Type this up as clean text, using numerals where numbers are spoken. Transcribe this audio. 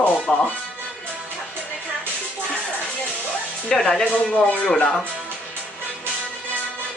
บเหรอ เดี๋ยวนะยังงงๆอยู่นะ